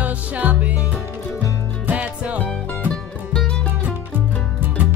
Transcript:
Shopping, that's all.